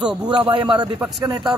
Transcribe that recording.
तो भूरा भाई हमारा विपक्ष का नेता।